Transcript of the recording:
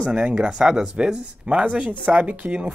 Né? Engraçada às vezes, mas a gente sabe que no